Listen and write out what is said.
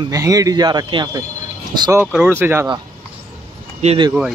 महंगे डीजे आ रखे हैं यहाँ पे, 100 करोड़ से ज़्यादा। ये देखो भाई।